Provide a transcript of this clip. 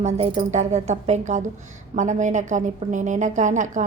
మంది అయితే ఉంటారు కదా, తప్పేం కాదు. మనమైనా కానీ ఇప్పుడు నేనైనా కానీ.